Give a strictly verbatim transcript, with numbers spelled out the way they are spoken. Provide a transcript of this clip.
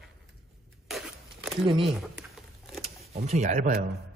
필름이 엄청 얇아요.